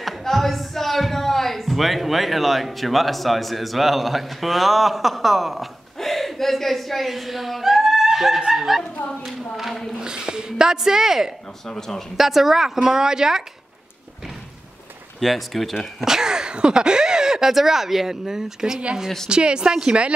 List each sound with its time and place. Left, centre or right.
0.0 s speech: centre
5.9 s a sound: centre
8.5 s speech: centre
9.6 s a sound: centre
9.9 s a sound: centre
11.6 s a man's voice: centre
12.2 s speech: centre
15.1 s speech: centre
16.0 s a woman's voice: centre